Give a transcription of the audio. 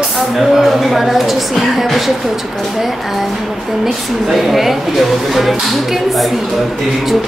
अब हमारा जो सीन है वो शिफ्ट हो चुका है एंड हम अपने नेक्स्ट सीन में है। You can see जो।